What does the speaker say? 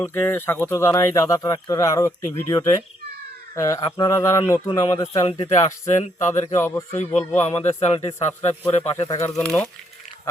সকলকে স্বাগত জানাই দাদা ট্রাক্টরের আরও একটি ভিডিওতে। আপনারা যারা নতুন আমাদের চ্যানেলটিতে আসছেন তাদেরকে অবশ্যই বলবো আমাদের চ্যানেলটি সাবস্ক্রাইব করে পাশে থাকার জন্য।